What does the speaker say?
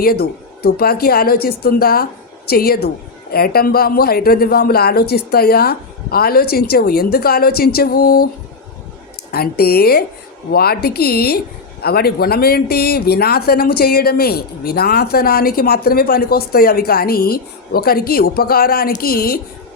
చెయ్యదు. తుపాకీ ఆలోచిస్తుందా? చెయ్యదు. Atom bomb, hydrogen బాంబులు ఆలోచిస్తాయా? ఆలోచించవు. ఎందుకు ఆలోచించవు అంటే వాటి గుణమేంటి? వినాశనము చేయడమే. వినాశనానికి మాత్రమే పనికొస్తాయి అవి, కానీ ఒకరికి ఉపకారానికి.